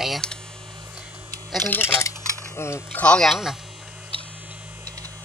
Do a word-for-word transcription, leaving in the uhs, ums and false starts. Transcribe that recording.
Cái thứ nhất là khó gắn nè.